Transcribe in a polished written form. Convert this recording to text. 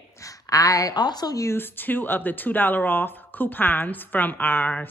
I also used two of the $2 off coupons from our